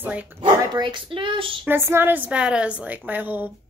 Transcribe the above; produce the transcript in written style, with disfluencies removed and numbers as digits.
Like, my brakes loose. And it's not as bad as like my whole